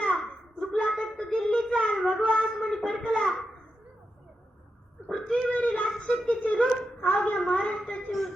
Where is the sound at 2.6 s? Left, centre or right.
Centre.